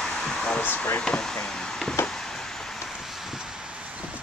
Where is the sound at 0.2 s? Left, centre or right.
Centre.